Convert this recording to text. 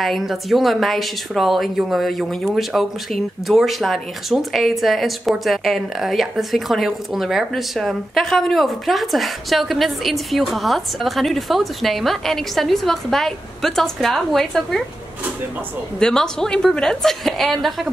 Dat jonge meisjes vooral en jonge jongens ook misschien doorslaan in gezond eten en sporten. En ja, dat vind ik gewoon een heel goed onderwerp. Dus daar gaan we nu over praten. Zo, ik heb net het interview gehad. We gaan nu de foto's nemen. En ik sta nu te wachten bij Patatkraam. Hoe heet het ook weer? De Mazzel. De Mazzel in Purmerend. En daar ga ik een